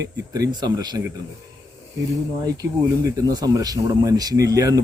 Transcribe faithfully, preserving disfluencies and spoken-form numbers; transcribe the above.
ഇത്രയും സംരക്ഷണം കിട്ടുന്നത്. തെരുവ് നായ്ക്ക് പോലും കിട്ടുന്ന സംരക്ഷണം ഇവിടെ മനുഷ്യനില്ല എന്ന്.